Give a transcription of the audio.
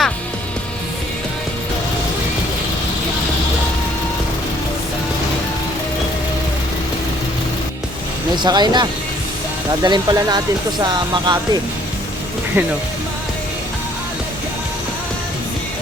May sakay na. Dadalhin pala natin to sa Makati. Ano?